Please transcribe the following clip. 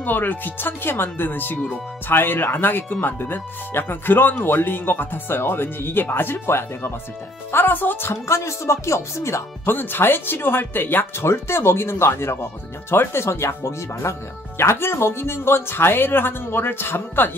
거를 귀찮게 만드는 식으로 자해를 안 하게끔 만드는 약간 그런 원리인 것 같았어요. 왠지 이게 맞을 거야, 내가 봤을 때. 따라서 잠깐일 수밖에 없습니다. 저는 자해 치료할 때 약 절대 먹이는 거 아니라고 하거든요. 절대 전 약 먹이지 말라 그래요. 약을 먹이는 건 자해를 하는 거를 잠깐.